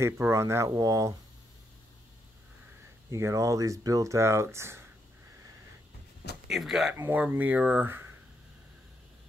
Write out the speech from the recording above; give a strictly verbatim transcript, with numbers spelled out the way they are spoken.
Paper on that wall. You got all these built outs. You've got more mirror.